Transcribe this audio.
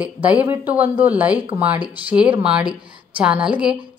ದಯವಿಟ್ಟು ಒಂದು ಲೈಕ್ ಮಾಡಿ, ಶೇರ್ ಮಾಡಿ, ಚಾನಲ್ಗೆ.